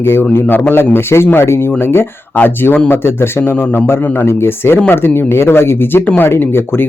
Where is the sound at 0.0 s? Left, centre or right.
Left.